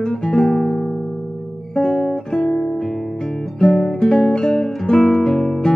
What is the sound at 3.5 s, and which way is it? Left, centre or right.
Guitar, centre.